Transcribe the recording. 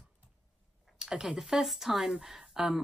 Okay, the first time